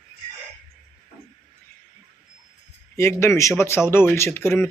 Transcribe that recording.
एकदम हिशोबात सौदा होईल शेतकरी.